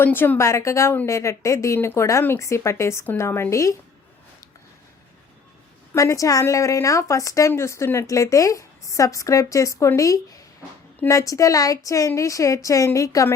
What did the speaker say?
కొంచెం బరకగా ఉండేటట్టే దీన్ని కూడా మిక్సీ పట్టేసుకుందామండి. మన ఛానల్ ఎవరైనా ఫస్ట్ టైం చూస్తున్నట్లయితే సబ్స్క్రైబ్ చేసుకోండి. నచ్చితే లైక్ చేయండి, షేర్ చేయండి, కమెంట్.